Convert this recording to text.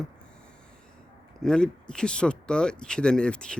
Deməli 2 sotda 2 dənə ev tikilib.